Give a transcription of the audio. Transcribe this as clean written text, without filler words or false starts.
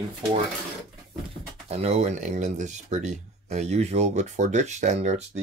For, I know in England this is pretty usual, but for Dutch standards,